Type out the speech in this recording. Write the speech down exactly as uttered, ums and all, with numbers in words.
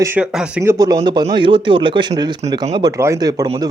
சிங்கப்பூரில் வந்து பார்த்தீங்கன்னா இருபத்தி ஒரு லொகேஷன் ரிலீஸ் பண்ணியிருக்காங்க. பட் ராயன் திரைப்படம் வந்து.